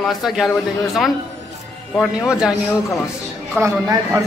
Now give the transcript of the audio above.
Class छ 11 बजीदेखि बजीसम्म पढ्ने हो, जाने हो क्लास। क्लास भन्दा घर।